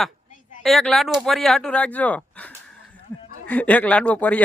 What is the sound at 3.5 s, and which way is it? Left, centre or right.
Speech, centre.